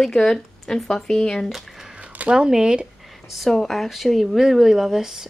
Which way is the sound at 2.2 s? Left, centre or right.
Centre.